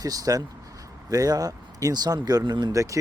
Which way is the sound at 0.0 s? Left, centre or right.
Right.